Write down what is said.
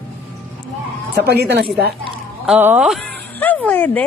Sa pagitan ng hita? Oo. Pwede.